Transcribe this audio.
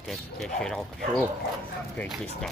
Quer cheirar o cachorro? Quer testar.